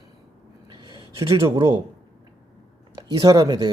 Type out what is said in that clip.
실질적으로 이 사람에 대해.